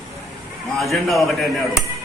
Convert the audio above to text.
మా అజెండా ఒకటే అన్నాడు.